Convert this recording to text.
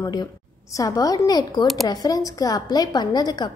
முடியும். Subordinate court ரெஃபரன்ஸ்க்கு apply பண்ணதுக்கு.